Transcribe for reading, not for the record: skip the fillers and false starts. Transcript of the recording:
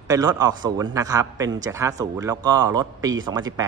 เป็นรถออกศูนย์นะครับ เป็น 750 แล้วก็รถปี 2018